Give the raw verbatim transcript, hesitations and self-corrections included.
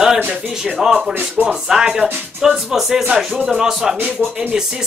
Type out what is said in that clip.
Virginópolis, Gonzaga, todos vocês ajudam nosso amigo M C.